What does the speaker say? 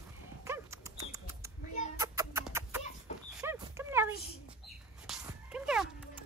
Come. Come, come, Nellie. Come, girl.